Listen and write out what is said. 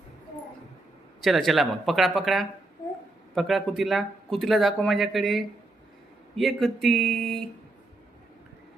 चला चला मग, पकडा पकडा पकडा कुतीला. कुतीला दाखवा माझ्याकडे. ये कुती.